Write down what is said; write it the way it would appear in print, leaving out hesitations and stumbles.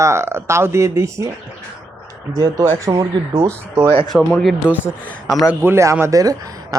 তাও দিয়ে দিয়েছি, যেহেতু 100 মুরগির ডোজ, তো 100 মুরগির ডোজ আমরা গুলে আমাদের।